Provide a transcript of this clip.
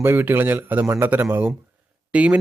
മുംബൈ വിട്ടുകളഞ്ഞാൽ അത് മണ്ടത്തരമാകും. ടീമിന്റെ.